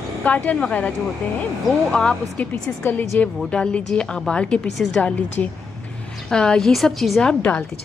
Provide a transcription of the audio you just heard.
Carton वगैरह जो होते हैं वो आप उसके पीसेस कर लीजिए, वो डाल लीजिए, अखबार के पीसेस डाल लीजिए, ये सब चीज़ें आप डालते।